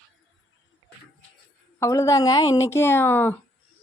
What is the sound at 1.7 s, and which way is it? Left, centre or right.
A woman's voice, centre.